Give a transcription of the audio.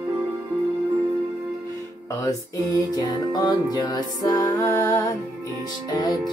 Az égen angyal száll, és egy.